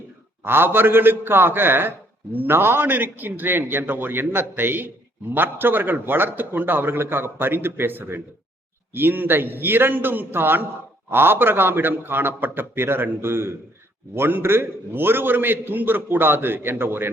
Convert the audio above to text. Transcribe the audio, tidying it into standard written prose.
அவர்களுக்காக நான் இருக்கின்றேன் என்ற ஒரு எண்ணத்தை மற்றவர்கள் வளர்த்து கொண்டு அவர்களுக்காக பரிந்து பேச வேண்டும். இந்த இரண்டும் தான் ஆபிரகாமிடம் காணப்பட்ட பிறரன்பு. ஒன்று, ஒருவருமே துன்புறக்கூடாது என்ற ஒரு